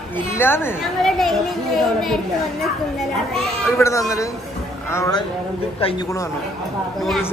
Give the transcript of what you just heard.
ഇല്ലാന്ന്. ഇവിടെ തന്നത് അവിടെ ഇത് കഴിഞ്ഞുകൊണ്ടു പറഞ്ഞു. നൂഡിൽസ്.